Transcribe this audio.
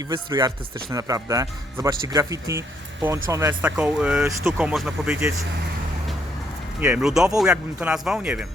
Wystrój artystyczny naprawdę. Zobaczcie, graffiti połączone z taką sztuką, można powiedzieć, nie wiem, ludową, jakbym to nazwał, nie wiem.